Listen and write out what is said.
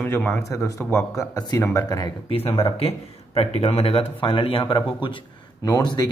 जो मार्क्स है दोस्तों वो आपका 80 नंबर का रहेगा, 20 नंबर आपके प्रैक्टिकल में रहेगा। तो फाइनली यहाँ पर आपको कुछ नोट्स देके।